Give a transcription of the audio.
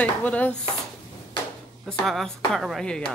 With us. That's our car right here, y'all.